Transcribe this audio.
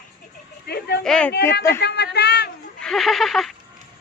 Ditunggu. Metang-metang.